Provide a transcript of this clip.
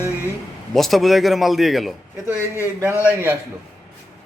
বস্তা বোঝাই করে মাল দিয়ে গেল। এ তো এই ভ্যান লাইনে আসলো।